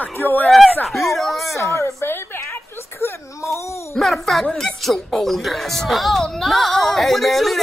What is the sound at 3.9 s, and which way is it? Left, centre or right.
A child's voice, centre.